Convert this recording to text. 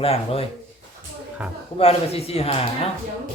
ล่างเลย ครับ ครูบาเลยไป445เอ้า